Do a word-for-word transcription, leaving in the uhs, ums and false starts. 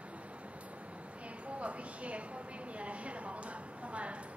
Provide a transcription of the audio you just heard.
เพลงคู่กับพี่เคโคตรไม่มีอะไรให้ร้องอ่ะ ทำไม